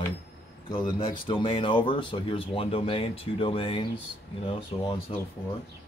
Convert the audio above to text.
Go to the next domain over. So here's one domain, two domains, you know, so on and so forth.